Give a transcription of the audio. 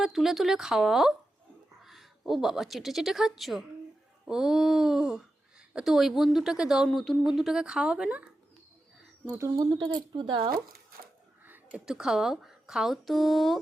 তুলে তুলে খাওয়াও। ও বাবা, চেটে চেটে খাচ্ছ? ও, তো ওই বন্ধুটাকে দাও, নতুন বন্ধুটাকে খাওয়াবে না? নতুন বন্ধুটাকে একটু দাও, একটু খাওয়াও, খাও তো।